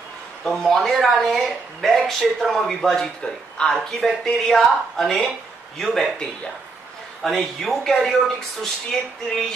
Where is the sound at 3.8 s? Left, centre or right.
Centre.